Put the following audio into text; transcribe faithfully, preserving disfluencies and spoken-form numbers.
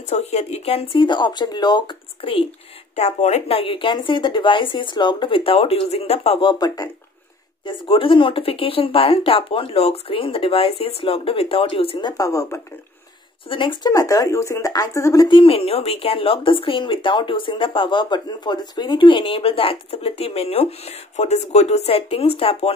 So here you can see the option lock screen. Tap on it. Now you can see the device is locked without using the power button. Just go to the notification panel, tap on lock screen. The device is locked without using the power button. So the next method, using the accessibility menu, we can lock the screen without using the power button. For this, we need to enable the accessibility menu. For this, go to settings, tap on